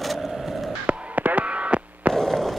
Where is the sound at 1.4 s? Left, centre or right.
Right.